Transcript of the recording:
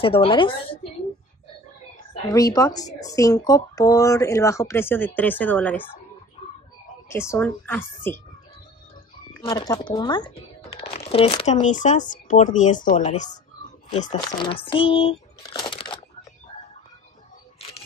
Dólares. Reeboks 5 por el bajo precio de 13 dólares, que son así. Marca Puma, 3 camisas por 10 dólares. Y estas son así.